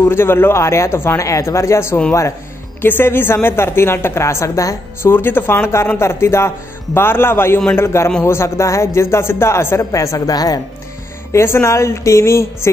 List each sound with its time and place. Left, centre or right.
0.1 s a man's voice: left
5.0 s a man's voice: left
9.8 s a woman's voice: left
11.3 s a woman's voice: left